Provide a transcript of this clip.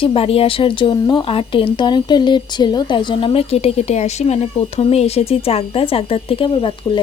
বাড়ি আসার জন্য। আর ট্রেন তো অনেকটা লেট ছিল, তাই জন্য আমরা কেটে কেটে আসি। মানে প্রথমে এসেছি চাকদা, চাকদার থেকে আবার বাদকুল্লা।